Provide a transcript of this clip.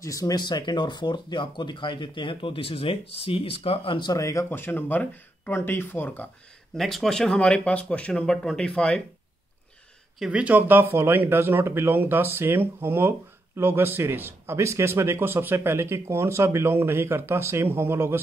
जिसमें सेकंड और फोर्थ आपको दिखाई देते हैं। तो this is a सी, इसका आंसर रहेगा क्वेश्चन नंबर 24 का। नेक्स्ट क्वेश्चन हमारे पास क्वेश्चन नंबर 25 कि which of the following does not belong the same homologous series. अब इस केस में देखो सबसे पहले कि कौन सा बिलोंग नहीं करता सेम होमोलोगस।